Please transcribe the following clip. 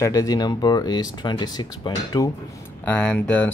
Strategy number is 26.2 and the